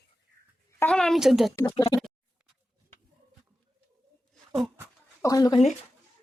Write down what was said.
এখন আমি চলে যাচ্ছি। ও, ওখানে লোকাল নেই।